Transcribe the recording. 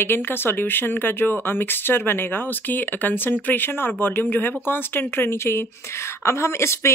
Ligand का solution का जो मिक्सचर बनेगा उसकी कंसंट्रेशन और वॉल्यूम जो है वो कांस्टेंट रहनी चाहिए। अब हम इस वे